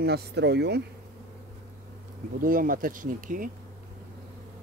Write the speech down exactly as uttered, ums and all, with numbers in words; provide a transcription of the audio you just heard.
Nastroju budują mateczniki.